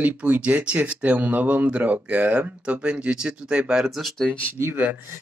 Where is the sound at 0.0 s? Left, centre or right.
Centre.